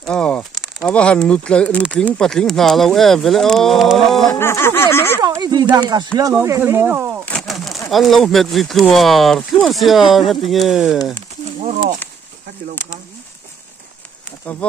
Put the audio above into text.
A va han nutling patling hna lo em vele aw. Ti dang ka sia lo khoi mo. An lo hmet ri tluar tluar sia nga tinge. Ro. Kha ti lo kha. Ava.